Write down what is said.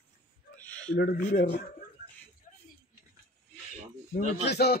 ఇల్లుడు దూరారు. మేము వచ్చేసాం.